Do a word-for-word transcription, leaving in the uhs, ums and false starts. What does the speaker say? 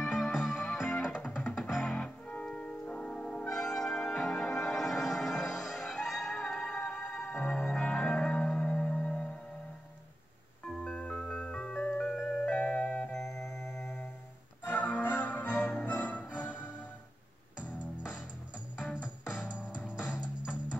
(no speech)